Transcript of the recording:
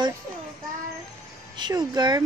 Sugar. Sugar.